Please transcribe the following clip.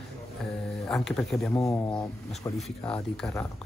Anche perché abbiamo la squalifica di Carraro.